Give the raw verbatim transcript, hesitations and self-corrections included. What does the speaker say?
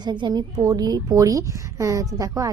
সাহায্যে আমি পরি পরি। তো দেখো।